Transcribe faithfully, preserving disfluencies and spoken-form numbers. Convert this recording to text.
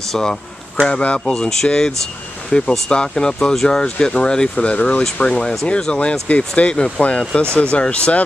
Uh, crab apples and shades. People stocking up those yards, getting ready for that early spring landscape. Here's a landscape statement plant. This is our seven.